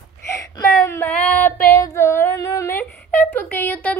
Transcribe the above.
Mamá, perdóname. Es porque yo